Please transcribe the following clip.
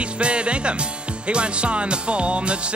He's fair dinkum. He won't sign the form that says.